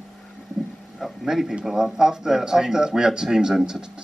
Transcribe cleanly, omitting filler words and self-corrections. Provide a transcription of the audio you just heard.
Many people after We had teams in to